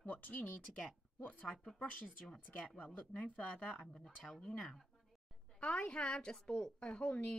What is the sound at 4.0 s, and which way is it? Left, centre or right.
Speech, centre.